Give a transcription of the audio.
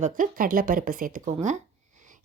அளவுக்கு கடலைப்பருப்பு சேர்த்துக்கோங்க.